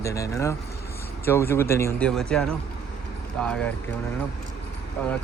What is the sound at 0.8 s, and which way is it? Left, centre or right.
Vehicle, left.